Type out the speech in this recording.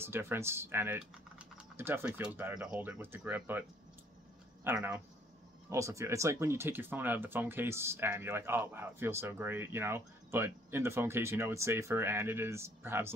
The difference, and it definitely feels better to hold it with the grip, but I don't know. Also feel it's like when you take your phone out of the phone case and you're like, oh wow, it feels so great, you know? But in the phone case, you know it's safer, and it is perhaps